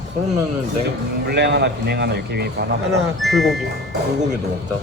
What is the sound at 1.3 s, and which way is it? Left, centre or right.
Speech, right.